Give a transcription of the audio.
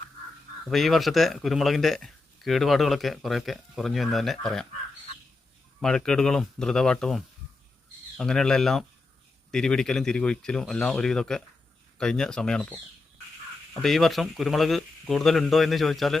അപ്പോൾ ഈ വർഷത്തെ കുരുമുളകിന്റെ കേടുപാടുകളൊക്കെ കുറേയൊക്കെ കുറഞ്ഞു എന്ന് തന്നെ പറയാം. മഴക്കേടുകളും ദ്രുതവാട്ടവും അങ്ങനെയുള്ള എല്ലാം തിരിപിടിക്കലും തിരികൊഴിക്കലും എല്ലാം ഒരുവിധമൊക്കെ കഴിഞ്ഞ സമയമാണിപ്പോൾ. അപ്പോൾ ഈ വർഷം കുരുമുളക് കൂടുതലുണ്ടോ എന്ന് ചോദിച്ചാൽ